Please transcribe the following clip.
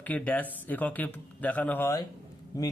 কে dash এককে দেখানো হয়।